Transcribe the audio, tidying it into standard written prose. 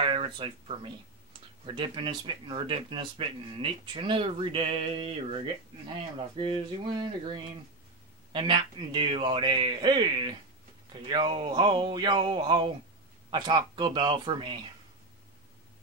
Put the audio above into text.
Pirate's life for me. We're dipping and spitting, we're dipping and spitting each and every day. We're getting hammered off Grizzly Wintergreen and Mountain Dew all day. Hey! 'Cause yo ho, yo ho, a Taco Bell for me.